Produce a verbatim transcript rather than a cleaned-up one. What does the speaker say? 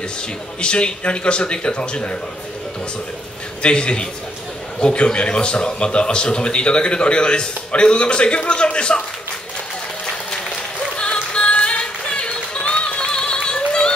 ですし、一緒に何かしらできたら楽しいんじゃないかなと思ってますので、ぜひぜひご興味ありましたらまた足を止めていただけるとありがたいです。ありがとうございました。池袋ジャムでした。